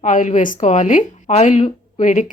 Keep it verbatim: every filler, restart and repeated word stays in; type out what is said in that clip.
Oil వేసుకోవాలి. Oil వేడి.